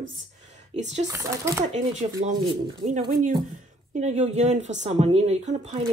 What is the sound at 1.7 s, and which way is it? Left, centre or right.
A woman's voice, right.